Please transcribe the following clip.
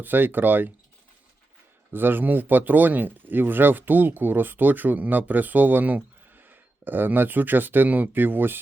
Цей край. Зажму в патроні і вже втулку розточу напресовану на цю частину півосі.